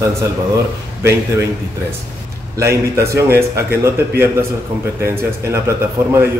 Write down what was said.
San Salvador 2023. La invitación es a que no te pierdas las competencias en la plataforma de